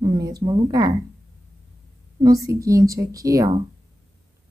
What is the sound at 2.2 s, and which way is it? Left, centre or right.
Speech, centre.